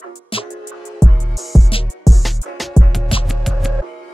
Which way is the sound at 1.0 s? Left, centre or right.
Centre.